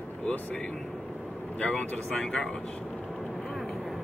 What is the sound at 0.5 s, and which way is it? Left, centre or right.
Speech, centre.